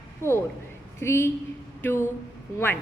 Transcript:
4, 3, 2, 1.